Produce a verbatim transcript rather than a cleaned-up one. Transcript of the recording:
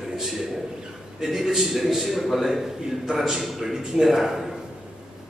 Insieme e di decidere insieme qual è il tragitto, l'itinerario.